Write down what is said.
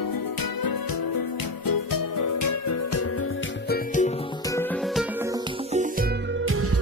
(no speech)